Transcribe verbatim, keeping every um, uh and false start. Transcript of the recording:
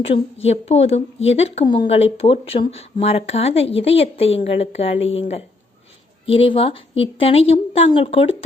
என்றும் எப்போதும் எதற்கும் உங்களை போற்றும் மறக்காத இதயத்தை எங்களுக்கு அளியுங்கள். இறைவா, இத்தனையும் தாங்கள் கொடுத்த.